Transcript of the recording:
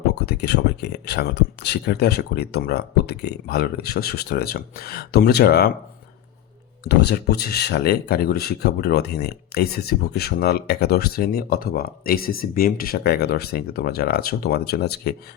পক্ষ থেকে সবাইকে স্বাগত। শিক্ষার্থী, আশা করি তোমরা প্রত্যেকেই ভালো রয়েছো, সুস্থ রয়েছো। তোমরা যারা 2025 সালে কারিগরি শিক্ষা বোর্ডের অধীনে এইচএসসি ভোকেশনাল একাদশ শ্রেণী অথবা এইচএসসি বিএমটি শাখা একাদশ শ্রেণীতে তোমরা যারা আছো, তোমাদের জন্য আজকে